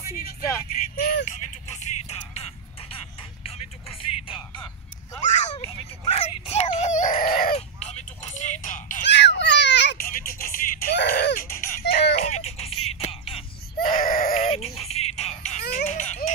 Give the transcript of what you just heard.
Cosita. Dame tu cosita. Dame tu cosita. Dame tu cosita. Dame tu cosita. Dame tu cosita. Dame tu cosita.